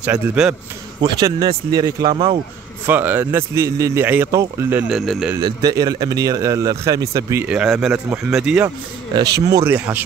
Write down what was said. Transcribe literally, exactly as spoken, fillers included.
عند الباب. وحتى الناس اللي ريكلاماو، فالناس اللي اللي عيطوا الدائرة الأمنية الخامسة بعماله المحمدية شموا الريحة.